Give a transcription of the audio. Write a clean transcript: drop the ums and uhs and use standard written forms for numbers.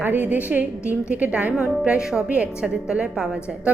আর এই দেশে ডিম থেকে ডায়মন্ড প্রায় সবই এক ছাদের তলায় পাওয়া যায়।